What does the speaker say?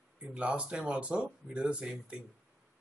In last time also we did the same thing.